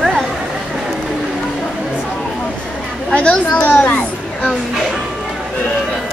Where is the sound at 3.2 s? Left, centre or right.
Left.